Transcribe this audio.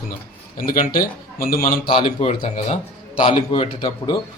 ఎందుకంటే ముందు మనం తాలింపు పెడతాం కదా, తాలింపు పెట్టేటప్పుడు.